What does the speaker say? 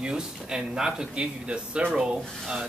Use and not to give you the thorough.